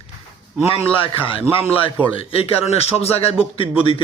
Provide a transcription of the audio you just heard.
মামলায় খায়, মামলায় পড়ে। এই কারণে সব জায়গায় বক্তব্য দিতে।